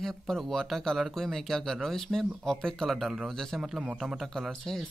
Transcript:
पर water colour को मैं क्या कर रहा हूँ, इसमें ओपेक कलर डाल रहा हूँ, जैसे मतलब मोटा मोटा कलर से।